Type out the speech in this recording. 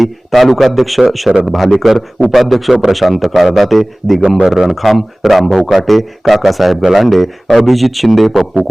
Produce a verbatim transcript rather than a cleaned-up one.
तालुकाध्यक्ष शरद भालेकर, उपाध्यक्ष प्रशांत काळदाते, दिगंबर रणखांब, रामभाऊ काटे, काकासाहेब गलांडे, अभिजित शिंदे, पप्पू.